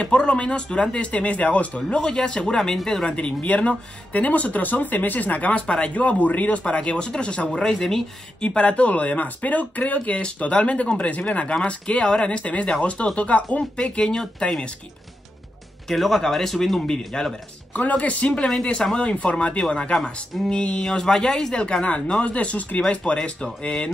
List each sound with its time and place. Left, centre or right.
0.0 s speech: left
1.9 s speech: centre
3.1 s speech: left
11.4 s speech: left
15.9 s speech: centre
17.1 s speech: centre
17.7 s speech: left
18.6 s speech: centre
18.9 s speech: left
21.8 s speech: left
22.8 s speech: left